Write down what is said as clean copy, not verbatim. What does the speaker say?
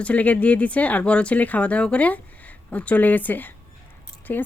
ছেলেকে দিয়ে দিচ্ছে, আর বড় ছেলে খাওয়া দাওয়া করে ও চলে গেছে। ঠিক আছে।